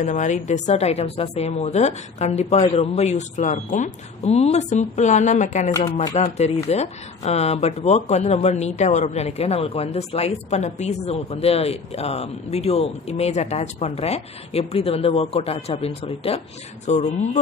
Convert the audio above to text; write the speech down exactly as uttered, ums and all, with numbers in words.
இந்த மாதிரி டெசர்ட் ஐட்டம்ஸ்லாம் செய்யும் போது கண்டிப்பாக இது ரொம்ப யூஸ்ஃபுல்லாக இருக்கும். ரொம்ப சிம்பிளான மெக்கானிசம் மாதிரி தான் தெரியுது. பட் ஒர்க் வந்து ரொம்ப நீட்டாக வரும் அப்படின்னு நினைக்கிறேன். நான் உங்களுக்கு வந்து ஸ்லைஸ் பண்ண பீசஸ் உங்களுக்கு வந்து video image attach பண்ணுறேன், எப்படி இது வந்து ஒர்க் அவுட் ஆச்சு அப்படின்னு சொல்லிட்டு. ஸோ ரொம்ப.